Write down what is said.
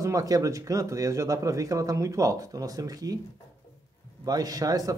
Uma quebra de canto, já dá para ver que ela está muito alta. Então nós temos que baixar essa